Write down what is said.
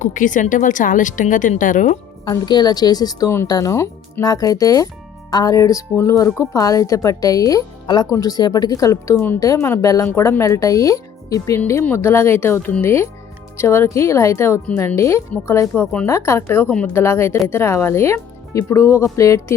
Cookies అంటే వాళ్ళు చాలా ఇష్టంగా తింటారు, అందుకే ఇలా చేసిస్తూ ఉంటాను. నాకైతే 6-7 స్పూన్ల వరకు పాలైతే పట్టాయి. అలా కొంచెం సేపటికి కలుపుతూ ఉంటే మన బెల్లం కూడా మెల్ట్ అయ్యి ఈ పిండి ముద్దలాగా అయితే అవుతుంది. చివరికి ఇలా అయితే అవుతుందండి. ముక్కలైపోకుండా కరెక్ట్గా ఒక ముద్దలాగా అయితే రావాలి. ఇప్పుడు ఒక ప్లేట్.